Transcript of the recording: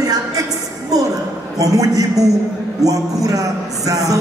Ya X bora. Kwa mujibu wa kura za